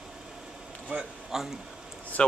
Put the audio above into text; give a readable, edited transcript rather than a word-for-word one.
But on. So.